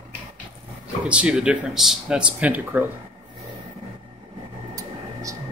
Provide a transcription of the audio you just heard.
You can see the difference. That's Pentacryl. So